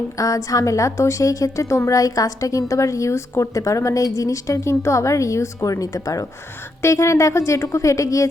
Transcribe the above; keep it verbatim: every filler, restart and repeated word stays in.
ঝামেলা। তো সেই ক্ষেত্রে তোমরা এই কাজটা কিন্তু আবার রিউজ করতে পারো, মানে এই জিনিসটার কিন্তু আবার রিউজ করে নিতে পারো। তো এখানে দেখো যেটুকু ফেটে গিয়েছে।